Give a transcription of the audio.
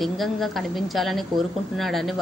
లింగంగా కనిపించాలని కోరుకుంటున్నాడని.